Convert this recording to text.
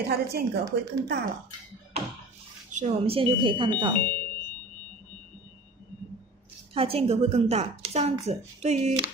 它的间隔会更大了，所以我们现在就可以看得到，它间隔会更大。这样子对于。